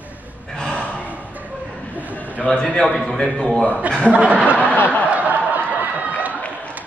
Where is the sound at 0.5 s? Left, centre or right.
Centre.